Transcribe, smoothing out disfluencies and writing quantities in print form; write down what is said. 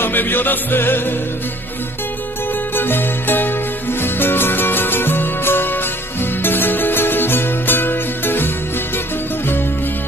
Me vio nacer.